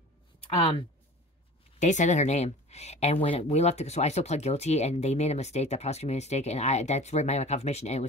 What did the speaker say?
They said her name. And when we left, so I still pled guilty, and they made a mistake, the prosecutor made a mistake, and that's where my confirmation, and it was.